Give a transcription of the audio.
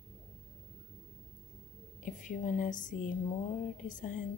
If you wanna see more designs.